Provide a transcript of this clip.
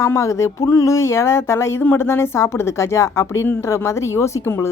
ஆகுது, புல் இலை தலை இது மட்டும் தானே சாப்பிடுது கஜா அப்படின்ற மாதிரி யோசிக்கும் பொழுது.